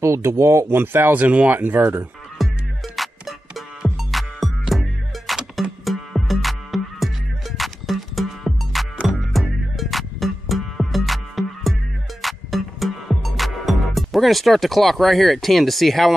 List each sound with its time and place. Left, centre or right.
0.0 s speech: right
0.7 s speech: right
2.3 s music: centre